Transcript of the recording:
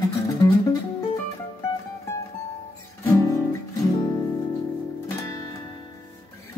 (no speech)